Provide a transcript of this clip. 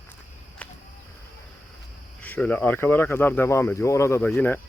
Şöyle arkalara kadar devam ediyor. Orada da yine